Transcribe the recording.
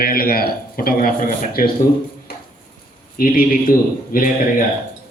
ఏళ్ళుగా ఫోటోగ్రాఫర్గా పనిచేస్తూ ETV2 విలేకరిగా.